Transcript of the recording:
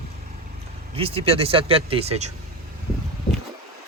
255 тисяч.